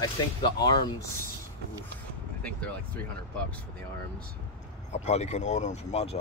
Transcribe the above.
I think the arms, oof, I think they're like $300 for the arms. I probably couldn't order them from my job.